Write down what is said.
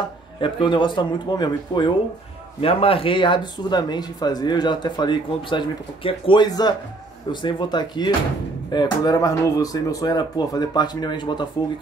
É porque o negócio tá muito bom mesmo. E, pô, eu me amarrei absurdamente em fazer. Eu já até falei, quando precisar de mim pra qualquer coisa, eu sempre vou estar aqui. Quando eu era mais novo, eu sei, meu sonho era, pô, fazer parte minimamente do Botafogo. E,